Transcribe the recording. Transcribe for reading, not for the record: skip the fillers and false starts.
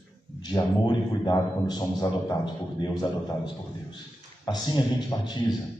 De amor e cuidado quando somos adotados por Deus, adotadas por Deus. Assim a gente batiza.